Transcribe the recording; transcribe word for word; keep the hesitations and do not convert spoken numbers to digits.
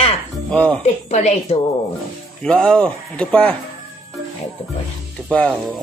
Oh. Tik pala ito. Lao, ito pa. Ay, ito pala. Ito pa, oh.